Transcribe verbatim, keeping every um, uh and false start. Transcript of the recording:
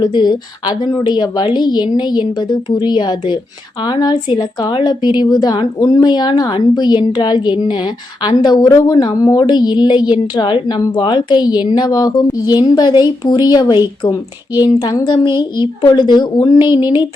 பொழுது அதனுடைய வலி என்ன என்பது புரியாது. ஆனால் சில கால பிரிவுதான் உண்மையான அன்பு என்றால் என்ன, அந்த உறவு நம்மோடு இல்லை என்றால் நம் வாழ்க்கை என்னவாகும் என்பதை புரிய வைக்கும். என் தங்கமே, இப்பொழுது உன்னை நினைத்து.